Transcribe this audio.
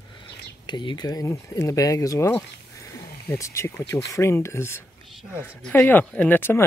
Okay, you go in the bag as well. Let's check what your friend is. Sure, oh yeah, and that's a male.